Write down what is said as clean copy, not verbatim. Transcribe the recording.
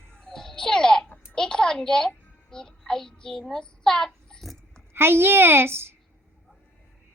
Şimdi ilk önce bir ayıcığını sat. Hayır.